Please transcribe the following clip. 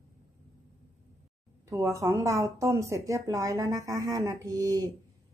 ถั่วของเราต้มเสร็จเรียบร้อยแล้วนะคะ 5 นาที